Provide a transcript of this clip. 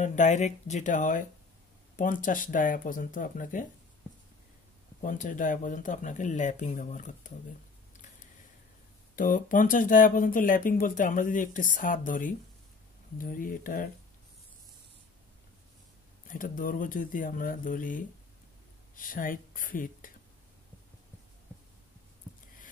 Direct যেটা হয় 50 dia পর্যন্ত আপনাকে, 50 ডায়া পর্যন্ত আপনাকে ল্যাপিং ব্যবহার করতে হবে। তো 50 ডায়া পর্যন্ত ল্যাপিং বলতে আমরা যদি একটি ছাদ ধরি, এটার দৈর্ঘ্য যদি আমরা ধরি 60 ফিট।